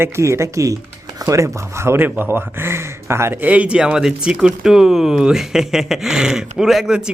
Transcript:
এটা কি, এটা কি? ওরে বাবা, ওরে বাবা। আর এই যে আমাদের চিকুট্টু, পুরো একদম।